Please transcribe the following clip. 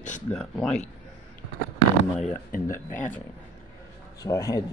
The light in the bathroom. So I had